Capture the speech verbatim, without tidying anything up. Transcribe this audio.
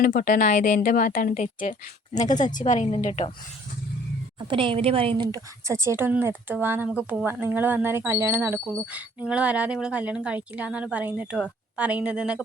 പൊട്ടനായത്, എന്റെ ഭാഗത്താണ് തെറ്റ് എന്നൊക്കെ സച്ചി പറയുന്നുണ്ട് കേട്ടോ. അപ്പോൾ രേവതി പറയുന്നുണ്ട്, സച്ചിയേട്ടൻ ഒന്ന് നിർത്തുക, നമുക്ക് പോവാം, നിങ്ങൾ വന്നാലേ കല്യാണം നടക്കുള്ളൂ, നിങ്ങൾ വരാതെ ഇവൾ കല്യാണം കഴിക്കില്ല എന്നാണ് പറയുന്നത് കേട്ടോ പറയുന്നത് എന്നൊക്കെ.